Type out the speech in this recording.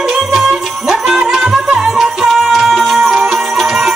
નગારા વગાડતા.